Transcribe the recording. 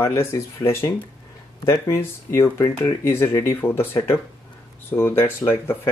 Wireless is flashing. That means your printer is ready for the setup. So that's like the